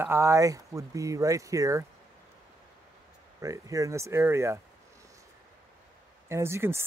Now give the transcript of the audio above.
The eye would be right here in this area. And as you can